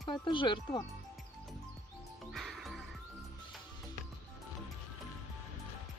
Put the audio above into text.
Какая-то жертва.